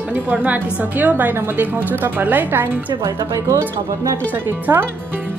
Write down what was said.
पनि पर्नु आँटिसक्यो। बाहिर म देखाउँछु तपाईँहरूलाई। टाइम चाहिँ भयो तपाईँको 6 बज्न आँटिसकेको छ।